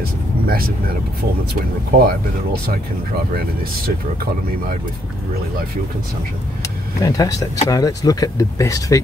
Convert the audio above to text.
There's a massive amount of performance when required, but it also can drive around in this super economy mode with really low fuel consumption. Fantastic. So let's look at the best features.